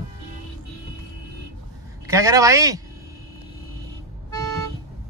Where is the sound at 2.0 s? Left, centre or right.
Centre.